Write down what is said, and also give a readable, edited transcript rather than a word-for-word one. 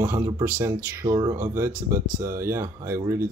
100% sure of it, but yeah, I really